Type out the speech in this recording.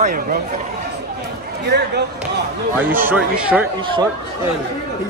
Bro. Are you short? You short? You short? Hey.